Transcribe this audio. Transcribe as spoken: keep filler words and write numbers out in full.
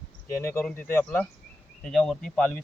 जेणेकरून तिथे आपला त्याच्यावरती पालवी.